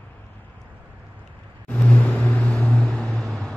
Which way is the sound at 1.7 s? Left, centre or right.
Left.